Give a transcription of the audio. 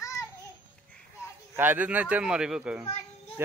Kaide na che moribo ko.